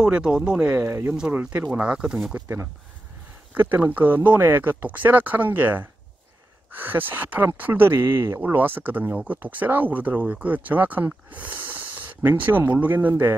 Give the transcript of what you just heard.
겨울에도 논에 염소를 데리고 나갔거든요. 그때는 그 논에 그 독새락 하는 게 새파란 풀들이 올라왔었거든요. 그 독새라고 그러더라고요. 그 정확한 명칭은 모르겠는데.